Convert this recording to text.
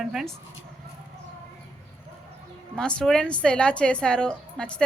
Friends, మా students ఎలా చేశారో నచ్చితే.